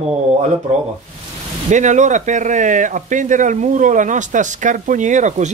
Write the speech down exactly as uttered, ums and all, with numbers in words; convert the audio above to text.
Alla prova. Bene, allora per appendere al muro la nostra scarponiera, così.